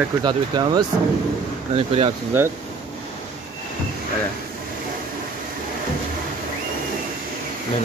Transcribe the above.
Ko'rsatib o'tamiz. Mana ko'ryapsizlar. Mana.